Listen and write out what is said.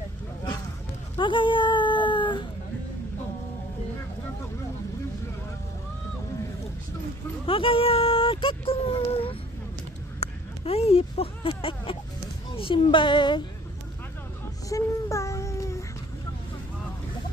아가야. 아가야, 까꿍. 아이, 예뻐. 신발. 신발.